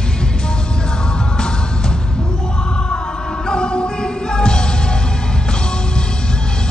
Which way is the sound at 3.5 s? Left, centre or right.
Left.